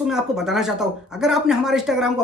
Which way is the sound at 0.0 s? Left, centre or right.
Centre.